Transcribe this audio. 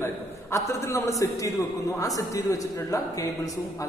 അത്തരത്തിൽ നമ്മൾ സെറ്റ് ചെയ്ത് വെക്കുന്നു. ആ സെറ്റ് ചെയ്ത് വെച്ചിട്ടുള്ള കേബിൾസും.